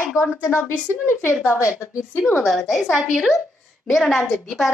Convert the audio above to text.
गर्नु चाहिँ नबिर्सिनु नि, फेरि तपाईँहरू त बिर्सिनु हुँदो रहेछ है साथीहरू। मेरो नाम चाहिँ दिपा।